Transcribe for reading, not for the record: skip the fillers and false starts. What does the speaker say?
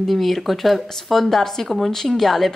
Di Mirko, cioè sfondarsi come un cinghiale.